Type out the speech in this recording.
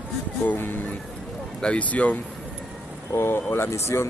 Con la visión o la misión.